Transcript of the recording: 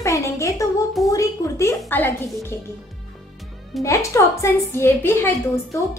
पहनेंगे तो वो पूरी कुर्ती अलग ही दिखेगी। नेक्स्ट ऑप्शन ये भी है दोस्तों।